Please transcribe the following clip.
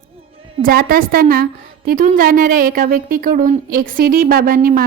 जात असताना तिथून जाणाऱ्या एका व्यक्तीकडून एक CD बाबांनी.